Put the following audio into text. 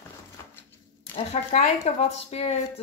En ga kijken wat Spirit